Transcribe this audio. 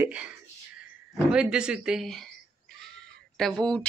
वही दे सुते हे। तब वो उठ।